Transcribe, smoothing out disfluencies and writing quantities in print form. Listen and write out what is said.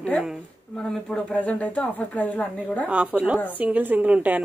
మనం ఇప్పుడు ప్రెసెంట్ అయితే ఆఫర్ ప్రైస్ లో అన్ని కూడా ఆఫర్లో సింగిల్ సింగిల్ ఉంటాయి.